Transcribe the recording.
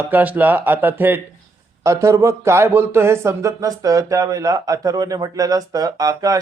आकाशला आता थेट अथर्व काय बोलतो हे समजत नसतं. त्यावेळेला अथर्वने म्हटलेलं असतं, आकाश.